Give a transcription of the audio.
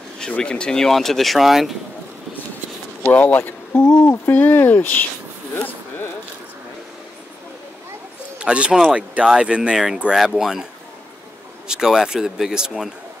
Should we continue on to the shrine? We're all like, ooh, fish! It is fish. I just want to dive in there and grab one. Just go after the biggest one.